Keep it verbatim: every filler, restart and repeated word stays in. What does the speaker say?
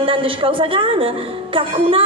Andando scausacana, caccuna.